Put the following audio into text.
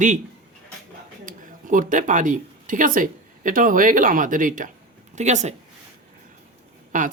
করতে পারি, ঠিক আছে? এটা হয়ে গেল আমাদের এইটা, ঠিক আছে? আচ্ছা।